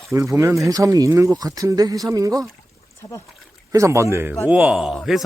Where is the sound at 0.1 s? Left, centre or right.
Right.